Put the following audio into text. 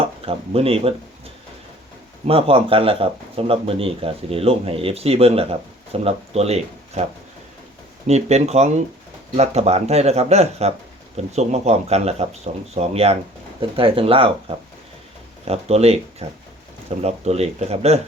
ครับ มื้อนี้เพิ่นมาพร้อมกันแล้วครับ สำหรับมื้อนี้ก็สิได้ลงให้เอฟซีเบิ่งแล้วครับ สำหรับตัวเลขครับ นี่เป็นของรัฐบาลไทยนะครับเด้อครับ เพิ่นส่งมาพร้อมกันแล้วครับ สองอย่าง ทั้งไทยทั้งลาวครับ ครับ ตัวเลขครับ สำหรับตัวเลขนะครับเด้อ